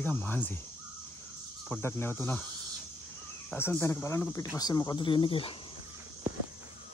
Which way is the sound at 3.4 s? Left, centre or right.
Centre.